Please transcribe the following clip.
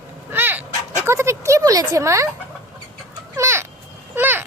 মা, এই কথাটা কে বলেছে মা? মা, মা।